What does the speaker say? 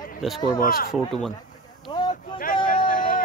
The score was 4-1.